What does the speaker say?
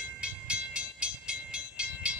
(no speech)